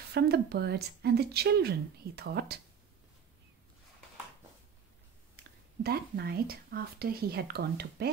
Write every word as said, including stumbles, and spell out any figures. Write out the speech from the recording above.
From the birds and the children, he thought. That night, after he had gone to bed,